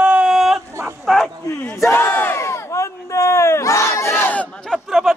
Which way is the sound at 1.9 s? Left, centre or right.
Left.